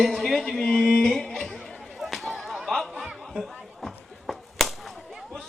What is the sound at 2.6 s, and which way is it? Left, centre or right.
Snicker, centre.